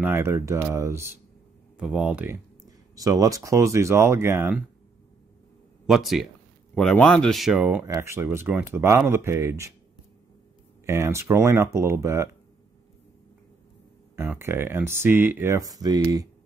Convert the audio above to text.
Neither does Vivaldi. So let's close these all again. Let's see. What I wanted to show actually was going to the bottom of the page and scrolling up a little bit. Okay, and see if the